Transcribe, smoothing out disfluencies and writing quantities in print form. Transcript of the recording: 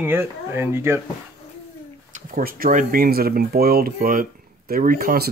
It, and you get, of course, dried beans that have been boiled, but they reconstitute.